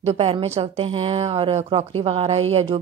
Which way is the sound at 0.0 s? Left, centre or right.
Right.